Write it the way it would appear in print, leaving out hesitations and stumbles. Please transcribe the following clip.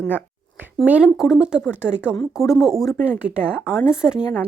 மேலும் குடும்பத்தை பொறுத்த வரைக்கும் குடும்ப உறுப்பினர்கிட்ட அனுசரணையாக.